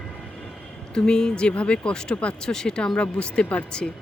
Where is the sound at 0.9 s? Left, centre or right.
Centre.